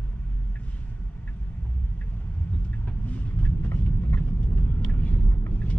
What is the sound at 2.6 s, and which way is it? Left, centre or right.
Vehicle, left.